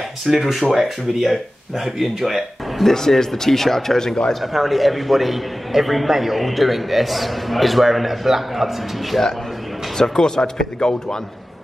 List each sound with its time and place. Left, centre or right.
0.2 s a man's voice: centre
2.9 s speech: centre
4.5 s a man's voice: centre
9.9 s speech: left